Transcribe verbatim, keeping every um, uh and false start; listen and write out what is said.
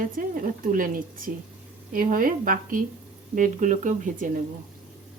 এবার তুলে নিচ্ছি। এভাবে বাকি ব্রেডগুলোকেও ভেজে নেব।